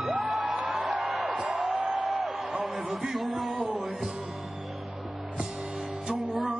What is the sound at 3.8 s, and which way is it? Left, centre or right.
Music, centre.